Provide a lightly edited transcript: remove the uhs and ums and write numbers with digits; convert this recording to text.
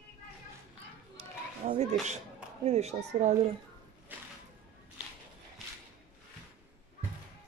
A vidiš šta su radile.